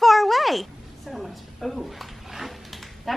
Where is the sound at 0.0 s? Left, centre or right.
Centre.